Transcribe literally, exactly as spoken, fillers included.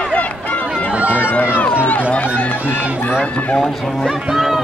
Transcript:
Another break out of the third down. They need fifteen yards. The ball's right there.